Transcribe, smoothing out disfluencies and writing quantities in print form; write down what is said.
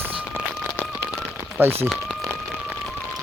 পাইছি।